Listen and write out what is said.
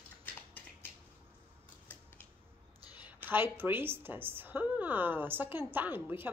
High Priestess. Huh, second time we have.